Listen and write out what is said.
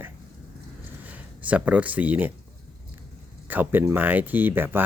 สับปะรดสีเนี่ย เขาเป็นไม้ที่แบบว่า